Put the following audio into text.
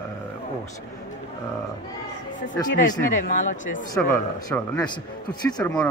os. Saj satira je zmeraj malo čez. Seveda, seveda. Ne, tudi sicer moram.